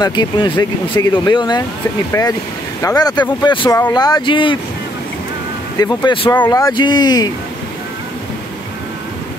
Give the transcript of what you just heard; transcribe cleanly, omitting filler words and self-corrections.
Aqui para um seguidor meu, né? Sempre me pede. Galera, teve um pessoal lá de.